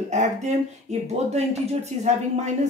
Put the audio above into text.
Add them. If both the integers is having minus,